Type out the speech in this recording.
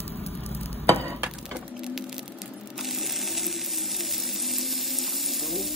(no speech)